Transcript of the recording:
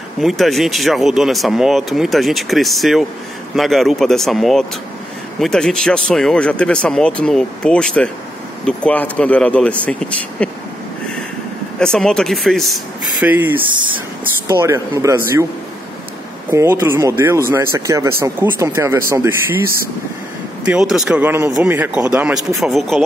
Muita gente já rodou nessa moto, muita gente cresceu na garupa dessa moto, muita gente já sonhou, já teve essa moto no pôster do quarto quando era adolescente. Essa moto aqui fez história no Brasil com outros modelos, né? Essa aqui é a versão Custom, tem a versão DX, tem outras que eu agora não vou me recordar, mas por favor coloque.